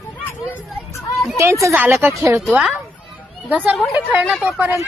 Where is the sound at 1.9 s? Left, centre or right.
Right.